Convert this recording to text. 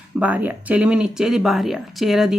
భార్య, చెలిమినిచ్చేది భార్య, చీర.